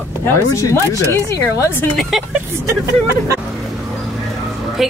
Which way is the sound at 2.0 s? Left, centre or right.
Centre.